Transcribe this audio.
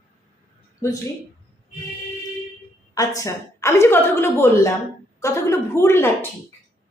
বুঝলি? আচ্ছা, আমি যে কথাগুলো বললাম, কথাগুলো ভুল না ঠিক?